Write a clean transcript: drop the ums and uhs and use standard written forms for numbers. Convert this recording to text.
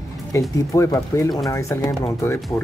El tipo de papel, una vez alguien me preguntó de por